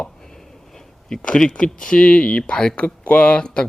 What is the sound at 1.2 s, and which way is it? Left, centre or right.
A man's voice, left.